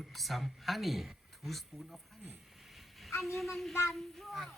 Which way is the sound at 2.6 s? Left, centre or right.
Centre.